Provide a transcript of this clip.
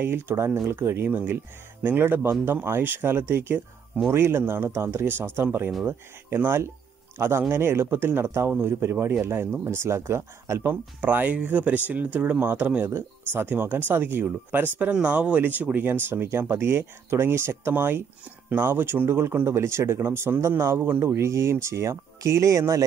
തൊടാൻ നിങ്ങൾക്ക് കഴിയുമെങ്കിൽ നിങ്ങളുടെ ബന്ധം ആയുഷ്കാലത്തേക്ക് മുറിയില്ലെന്നാണ് താന്ത്രിക ശാസ്ത്രം പറയുന്നത്. എന്നാൽ അതങ്ങനെ എളുപ്പത്തിൽ നടത്താവുന്ന ഒരു പരിപാടിയല്ല എന്നും മനസ്സിലാക്കുക. അല്പം പ്രായോഗിക പരിശീലനത്തിലൂടെ മാത്രമേ അത് സാധ്യമാക്കാൻ സാധിക്കുകയുള്ളൂ. പരസ്പരം നാവ് വലിച്ചു കുടിക്കാൻ ശ്രമിക്കാം. പതിയെ തുടങ്ങി ശക്തമായി നാവ് ചുണ്ടുകൾ കൊണ്ട് വലിച്ചെടുക്കണം. സ്വന്തം നാവ് കൊണ്ട് ഒഴിയുകയും ചെയ്യാം. കീലെ എന്ന